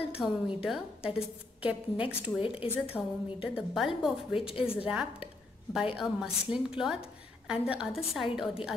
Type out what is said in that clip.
Thermometer that is kept next to it is a thermometer, the bulb of which is wrapped by a muslin cloth, and the other side or the